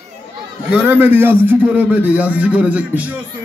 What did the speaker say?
Göremedi yazıcı, göremedi. Yazıcı görecekmiş.